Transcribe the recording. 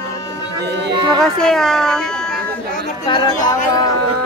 Terima kasih ya.